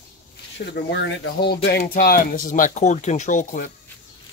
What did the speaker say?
Should have been wearing it the whole dang time. This is my cord control clip.